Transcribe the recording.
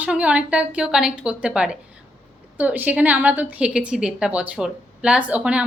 সঙ্গে অনেকটা কেউ কানেক্ট করতে পারে। তো সেখানে আমরা তো থেকেছি 1.5টা বছর, প্লাস ওখানে।